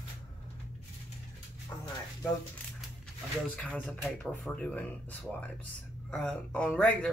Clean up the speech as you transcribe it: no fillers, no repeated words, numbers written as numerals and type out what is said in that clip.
I like both of those kinds of paper for doing swipes. On regular